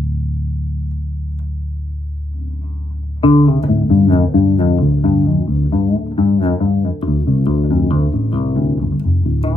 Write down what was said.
(no speech)